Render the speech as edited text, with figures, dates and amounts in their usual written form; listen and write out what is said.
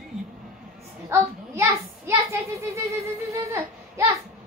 Oh, yes, yes, yes, yes, yes, yes, yes, yes, yes, yes, yes.